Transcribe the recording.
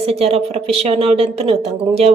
Secara profesional dan penuh tanggung jawab.